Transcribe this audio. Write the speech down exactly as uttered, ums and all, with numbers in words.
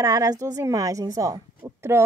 As duas imagens, ó. O tronco.